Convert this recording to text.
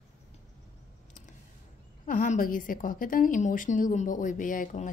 ꯑꯍꯥꯟꯕꯒꯤꯁꯦꯀꯣ, ꯈꯤꯇꯪ ꯏꯃꯣꯁꯅꯦꯜꯒꯨꯝꯕ ꯑꯣꯏꯕ ꯌꯥꯏꯀꯣ꯫